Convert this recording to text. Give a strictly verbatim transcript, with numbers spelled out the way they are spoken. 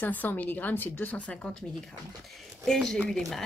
cinq cents milligrammes, c'est deux cent cinquante milligrammes. Et j'ai eu les masques.